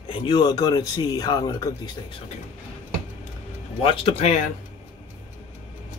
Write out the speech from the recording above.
And you are going to see how I'm going to cook these steaks. Okay. Watch the pan.